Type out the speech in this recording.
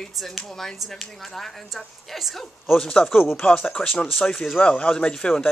And hormones and everything like that, and yeah, it's cool. Awesome stuff, cool. We'll pass that question on to Sophie as well. How's it made you feel on day